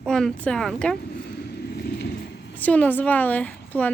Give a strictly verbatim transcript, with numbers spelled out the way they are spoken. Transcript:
Он циганка. Цю назвали.